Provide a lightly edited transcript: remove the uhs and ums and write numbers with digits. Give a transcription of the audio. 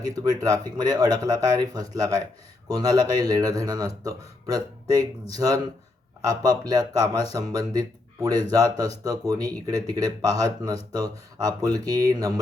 की तुम्ही ट्रॅफिकमध्ये अडकला काय आणि फसला काय, कोणाला काही लेणं देणं नसतं. प्रत्येकजण आपापल्या कामासंबंधित पुढे जात असतं, कोणी इकडे तिकडे पाहत नसतं. आपुलकी.